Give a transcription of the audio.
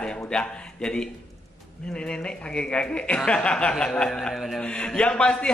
Yang udah jadi nenek-nenek, kakek-kakek. Iya, benar. Yang pasti.